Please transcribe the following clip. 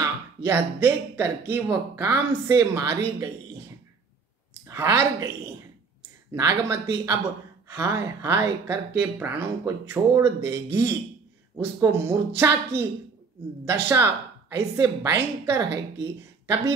यह देख कर कि वह काम से मारी गई है, हार गई है। नागमती अब हाय हाय करके प्राणों को छोड़ देगी। उसको मूर्छा की दशा ऐसे भयंकर है कि कभी।